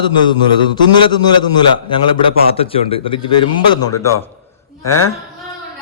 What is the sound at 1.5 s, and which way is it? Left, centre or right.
Speech, centre.